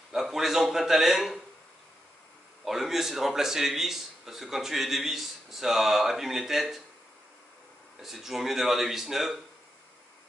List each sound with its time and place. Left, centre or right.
0.1 s a man's voice: centre
2.6 s a man's voice: centre
8.0 s a man's voice: centre